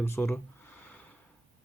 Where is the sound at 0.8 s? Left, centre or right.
Left.